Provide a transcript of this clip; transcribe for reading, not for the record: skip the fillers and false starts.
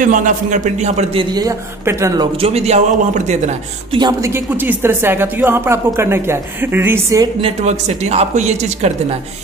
मांगा फिंगरप्रिंट यहाँ पर दे दिया या पैटर्न लॉक जो भी दिया हुआ वहां पर दे देना है। तो यहाँ पर देखिए कुछ इस तरह से आएगा। तो यहाँ पर आपको करना क्या है, reset network setting, आपको ये चीज कर देना है।